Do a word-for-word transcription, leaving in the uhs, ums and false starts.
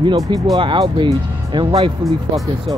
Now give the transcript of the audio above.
You know, people are outraged, and rightfully fucking so.